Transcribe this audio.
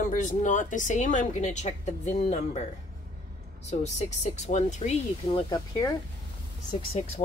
Number's not the same. I'm going to check the VIN number. So 6613, you can look up here, 6613.